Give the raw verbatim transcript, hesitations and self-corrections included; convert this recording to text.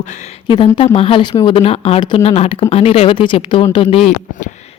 ఇదంతా మహాలక్ష్మి వదిన ఆడుతున్న నాటకం అని రేవతి చెప్తూ ఉంటుంది.